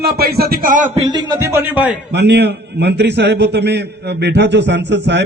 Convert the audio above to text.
પૈસાથી બિલ્ડિંગ નથી બની ભાઈ. માન્ય મંત્રી સાહેબો, તમે બેઠા છો, સાંસદ સાહેબ.